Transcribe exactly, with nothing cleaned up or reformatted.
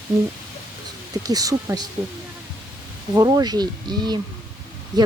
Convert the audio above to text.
Такі сутності ворожі і.